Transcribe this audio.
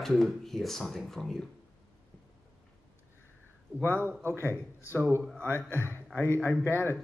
To hear something from you. Well, okay. So I'm bad at